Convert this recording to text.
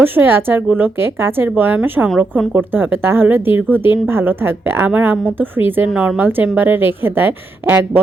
অবশ্যই আচারগুলোকে কাচের বয়ামে সংরক্ষণ করতে হবে, তাহলে দীর্ঘদিন ভালো থাকবে। আমার আম্মু তো ফ্রিজের নর্মাল চেম্বারে রেখে দেয়, এক